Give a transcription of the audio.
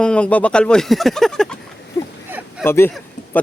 Magbabakal, boy.